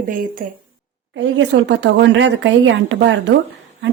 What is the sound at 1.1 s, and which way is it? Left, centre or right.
A woman's voice, right.